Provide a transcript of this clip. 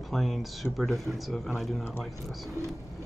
Playing super defensive, and I do not like this.